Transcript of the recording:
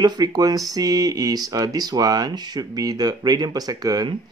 Frequency is this one should be the radian per second.